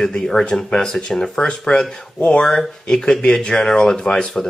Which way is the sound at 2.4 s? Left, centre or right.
Centre.